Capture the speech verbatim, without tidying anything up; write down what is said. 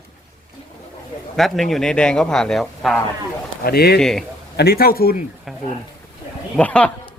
นัดหนึ่งอยู่ในแดงก็ผ่านแล้ว ผ่านอันนี้ โอเค อันนี้เท่าทุน ทุนว้า